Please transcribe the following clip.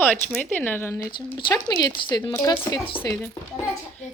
Açmayı dener anneciğim. Bıçak mı getirseydin, makas getirseydin?